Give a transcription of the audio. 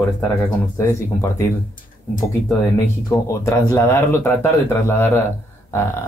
Por estar acá con ustedes y compartir un poquito de México o trasladarlo, tratar de trasladar a